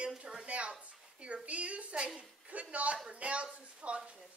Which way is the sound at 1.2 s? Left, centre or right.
Right.